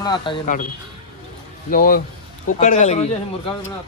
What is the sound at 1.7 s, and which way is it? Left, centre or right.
Speech, left.